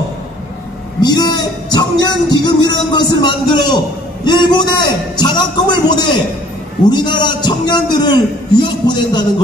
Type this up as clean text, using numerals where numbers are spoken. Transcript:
미래 청년기금이라는 것을 만들어 일본에 장학금을 보내 우리나라 청년들을 유학 보낸다는.